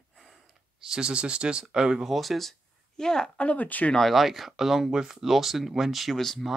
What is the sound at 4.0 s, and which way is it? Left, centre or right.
Speech, centre.